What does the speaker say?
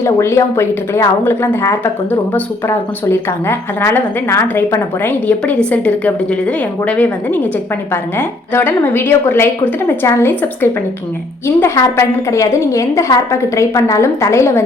இல்லை ஒல்லியாகவும் போய்கிட்டு இருக்கு இல்லையா, அவங்களுக்குலாம் அந்த ஹேர் பேக் வந்து ரொம்ப சூப்பராக இருக்கும்னு சொல்லியிருக்காங்க. அதனால வந்து நான் ட்ரை பண்ண போகிறேன். இது எப்படி ரிசல்ட் இருக்குது அப்படின்னு சொல்லி என் கூடவே வந்து நீங்கள் செக் பண்ணி பாருங்க. அதோட நம்ம வீடியோக்கு ஒரு லைக் கொடுத்து நம்ம சேனலையும் சப்ஸ்கிரைப் பண்ணிக்கோங்க. இந்த ஹேர் பேக்னு கிடையாது, நீங்கள் எந்த hair pack try பண்ணாலும் தலையில்.